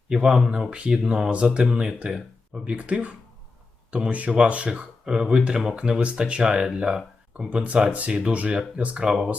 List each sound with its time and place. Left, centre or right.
0.1 s speech: centre
7.5 s speech: right